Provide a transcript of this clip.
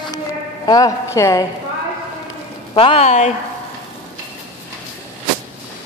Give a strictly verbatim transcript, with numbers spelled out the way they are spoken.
Okay. Bye.